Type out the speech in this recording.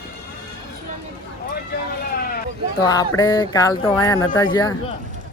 તો આપણે કાલ તો અહીંયા નતા ગયા.